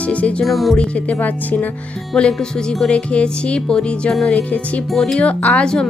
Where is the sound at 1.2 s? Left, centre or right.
Left.